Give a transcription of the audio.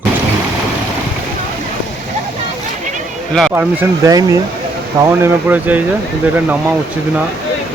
Permission দেয়নি, তাও নেমে পড়েছে এই যে, কিন্তু এটা নামা উচিত না।